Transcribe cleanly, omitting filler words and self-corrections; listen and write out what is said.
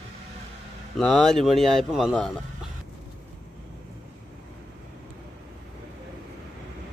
4 മണിയായപ്പം വന്നതാണ്.